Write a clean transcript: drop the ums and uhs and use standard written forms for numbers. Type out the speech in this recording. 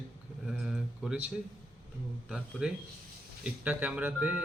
করেছে। তো তারপরে একটা ক্যামেরাতে।